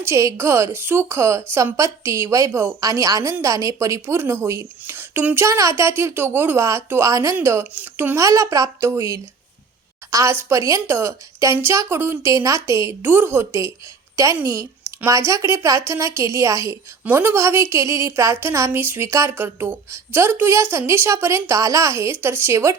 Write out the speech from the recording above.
तुमचे घर सुख, संपत्ती, वैभव आणि आनंदाने परिपूर्ण होईल. तुमच्या नात्यातील तो गोडवा, तो आनंद तुम्हाला प्राप्त होईल. आजपर्यंत त्यांच्याकडून ते नाते दूर होते. त्यांनी माझ्याकडे प्रार्थना केली आहे. मनोभावे केलेली प्रार्थना मी स्वीकार करतो. जर तू या संदेशापर्यंत आला आहेस तर शेवट.